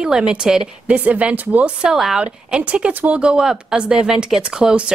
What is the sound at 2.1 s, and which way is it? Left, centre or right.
Speech, right.